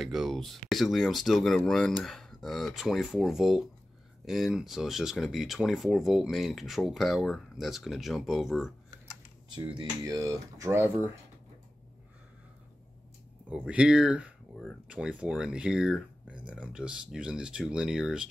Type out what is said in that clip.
Goes. Basically, I'm still going to run 24 volt in, so it's just going to be 24 volt main control power. That's going to jump over to the driver over here, or 24 into here, and then I'm just using these two linears.